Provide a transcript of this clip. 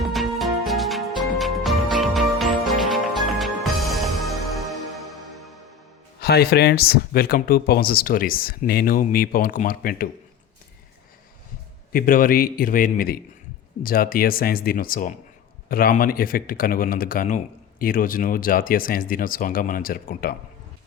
Hi friends, welcome to Pavan's stories. నేను మీ పవన్ కుమార్ పెంటు. ఫిబ్రవరి 28 జాతీయ science దినోత్సవం. రామన్ ఎఫెక్ట్ కనుగొన్నందుకు గాను ఈ రోజును జాతీయ సైన్స్ దినోత్సవంగా మనం జరుపుకుంటాం.